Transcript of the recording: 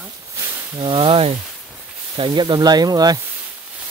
Rồi, trải nghiệm đầm lầy mọi người.